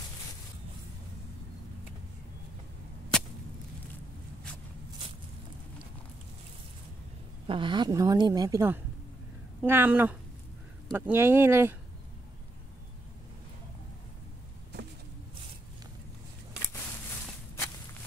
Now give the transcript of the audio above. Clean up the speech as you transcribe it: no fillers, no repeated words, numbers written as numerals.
ปาด หน่อนี่แหมพี่น้อง งามเนาะ บักใหญ่เลย